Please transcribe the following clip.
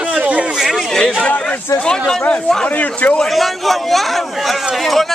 He's not resisting arrest. What are you doing? 911.